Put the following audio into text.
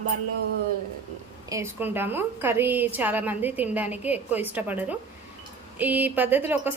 సాంబార్లో వేసుకుంటాము. కర్రీ చాలామంది తినడానికి ఎక్కువ ఇష్టపడరు. ఈ పద్ధతిలో.